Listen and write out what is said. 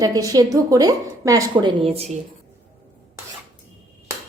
এটাকে সেদ্ধ করে ম্যাশ করে নিয়েছি।